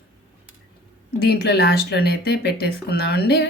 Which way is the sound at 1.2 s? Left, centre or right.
Left.